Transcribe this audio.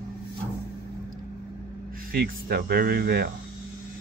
Fixed very well.